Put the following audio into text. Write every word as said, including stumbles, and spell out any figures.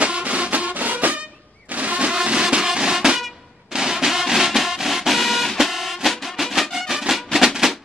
(no speech)